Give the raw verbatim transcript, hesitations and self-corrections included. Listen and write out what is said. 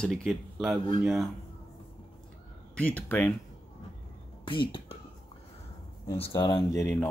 Sedikit lagunya Peter Pan, Peter Pan yang sekarang jadi.